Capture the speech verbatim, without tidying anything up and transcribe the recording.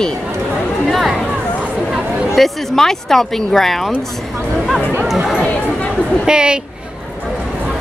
This is my stomping grounds. Hey.